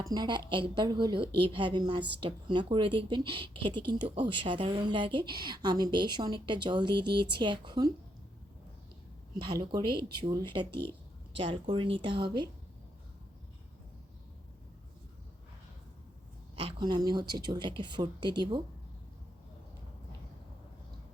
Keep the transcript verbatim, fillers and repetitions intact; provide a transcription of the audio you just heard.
আপনারা একবার হলেও এইভাবে মাছটা ভুনা করে দেখবেন, খেতে কিন্তু অসাধারণ লাগে। আমি বেশ অনেকটা জল দিয়ে দিয়েছি। এখন ভালো করে ঝোলটা দিয়ে জাল করে নিতে হবে। এখন আমি হচ্ছে ঝোলটাকে ফুটতে দিব।